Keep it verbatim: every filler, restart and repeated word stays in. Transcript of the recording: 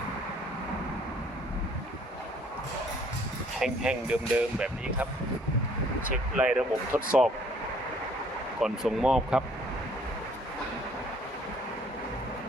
แห้งๆเดิมๆแบบนี้ครับ เช็คไล่ระบบทดสอบ ก่อนส่งมอบครับ